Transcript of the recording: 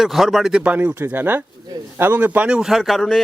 ঘর বাড়িতে পানি উঠে যায় না, এবং এই পানি উঠার কারণে।